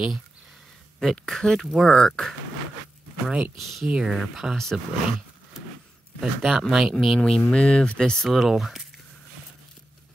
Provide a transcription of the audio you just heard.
That could work right here, possibly. But that might mean we move this little